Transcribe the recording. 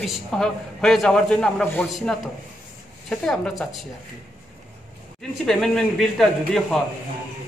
হয়ে যাওয়ার জন্য আমরা বলছি না তো, সেটাই আমরা চাচ্ছি আর কি। সিটিজেনশিপ অ্যামেন্ডমেন্ট বিলটা যদি হয়।